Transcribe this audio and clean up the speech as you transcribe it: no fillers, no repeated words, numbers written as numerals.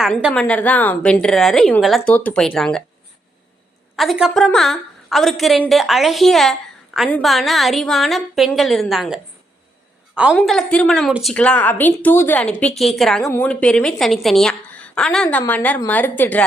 அந்த மன்னர் தான் வென்றுறாரு, இவங்கெல்லாம் தோற்று போயிடுறாங்க. அதுக்கப்புறமா அவருக்கு 2 அழகிய அன்பான அறிவான பெண்கள் இருந்தாங்க. அவங்கள திருமணம் முடிச்சுக்கலாம் அப்படின்னு தூது அனுப்பி கேட்குறாங்க 3 பேருமே தனித்தனியாக. ஆனால் அந்த மன்னர் மறுத்துடுறாரு.